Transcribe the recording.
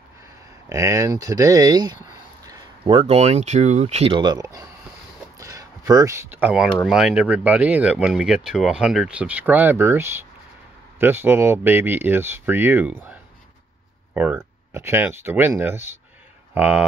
And today we're going to cheat a little. First, I want to remind everybody that when we get to 100 subscribers, this little baby is for you, or a chance to win this.